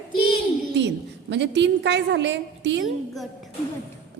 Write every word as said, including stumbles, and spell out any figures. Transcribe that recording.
तीन. तीन. म्हणजे तीन काय झाले? तीन गट. गट.